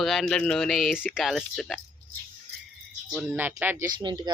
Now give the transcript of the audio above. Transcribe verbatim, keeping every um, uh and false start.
దాంట్లో నూనె వేసి కాలుస్తున్నా. ఉన్నట్లు అడ్జస్ట్మెంట్.